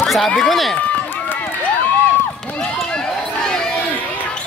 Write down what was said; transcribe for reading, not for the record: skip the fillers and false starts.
Sabi ko na eh.